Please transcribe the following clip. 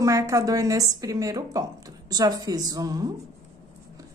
Marcador nesse primeiro ponto. Já fiz um.